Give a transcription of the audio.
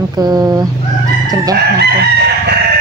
Ke cengkehnya tuh.